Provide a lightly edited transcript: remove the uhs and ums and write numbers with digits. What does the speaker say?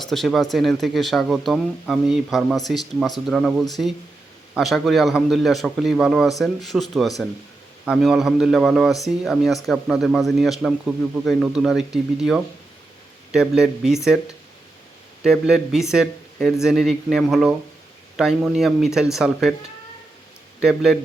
স্বাস্থ্যসেবা চ্যানেল থেকে স্বাগতম। আমি ফার্মাসিস্ট মাসুদ রানা বলছি। আশা করি আলহামদুলিল্লাহ সকলেই ভালো আছেন, সুস্থ আছেন। আমিও আলহামদুলিল্লাহ ভালো আছি। আমি আজকে আপনাদের মাঝে নিয়ে আসলাম খুবই উপকারী নতুন আরেকটি video, tablet B set. Tablet B set এর জেনেরিক নেম হলো tiemonium methyl sulphate. Tablet.